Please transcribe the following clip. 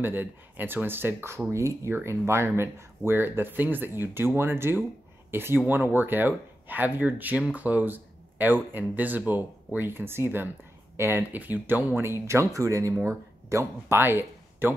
Limited. And so instead, create your environment where the things that you do want to do, if you want to work out, have your gym clothes out and visible where you can see them. And if you don't want to eat junk food anymore, don't buy it. Don't